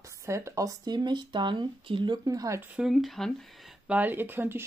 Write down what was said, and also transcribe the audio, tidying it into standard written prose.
Set, aus dem ich dann die Lücken halt füllen kann, weil ihr könnt die